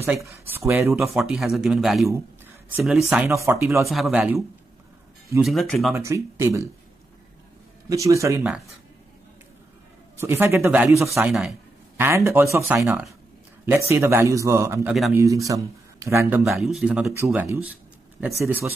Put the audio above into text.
Like square root of 40 has a given value. Similarly, sine of 40 will also have a value using the trigonometry table, which you will study in math. So if I get the values of sine I and also of sine r, let's say the values were, again, I'm using some random values. These are not the true values. Let's say this was